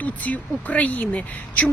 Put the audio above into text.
Конституції України. Чому?